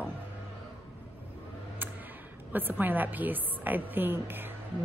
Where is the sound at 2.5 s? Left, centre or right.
Right.